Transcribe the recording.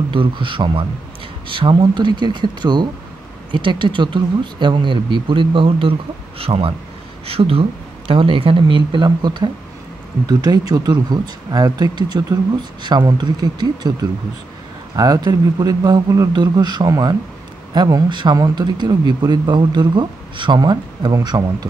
দৈর্ঘ্য সমান। সামান্তরিকের ক্ষেত্রেও এটা একটা চতুর্ভুজ এবং এর বিপরীত বাহুর দৈর্ঘ্য সমান। শুধু তাহলে এখানে মিল পেলাম কোথায়? দুটাই চতুর্ভুজ, আয়ত একটি চতুর্ভুজ, সামান্তরিক একটি চতুর্ভুজ। আয়তের বিপরীত বাহুগুলোর দৈর্ঘ্য সমান এবং সামান্তরিকেরও বিপরীত বাহুর দৈর্ঘ্য সমান এবং সমান্তরাল।